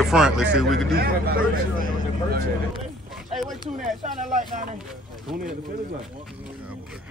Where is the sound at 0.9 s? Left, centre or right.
Right.